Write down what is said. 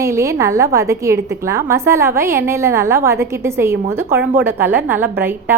எண்ணெயிலேயே நல்லா வதக்கி எடுத்துக்கலாம். மசாலாவை எண்ணெயில் நல்லா வதக்கிட்டு செய்யும் போது குழம்போட கலர் நல்லா பிரைட்டாக